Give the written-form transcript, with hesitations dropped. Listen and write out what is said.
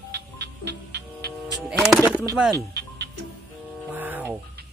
Masukin ember teman-teman. Wow.